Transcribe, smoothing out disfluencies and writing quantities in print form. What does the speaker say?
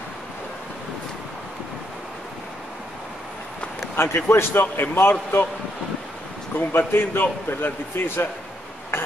Anche questo è morto combattendo per la difesa.